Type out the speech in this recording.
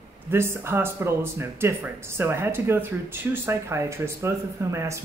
This hospital is no different. So I had to go through two psychiatrists, both of whom asked